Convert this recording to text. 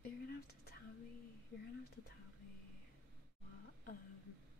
You're gonna have to tell me. You're gonna have to tell me what.